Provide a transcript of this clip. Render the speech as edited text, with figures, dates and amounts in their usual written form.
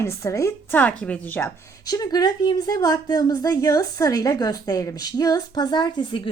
Sırayı takip edeceğim. Şimdi grafiğimize baktığımızda Yağız sarıyla gösterilmiş. Yağız pazartesi günü.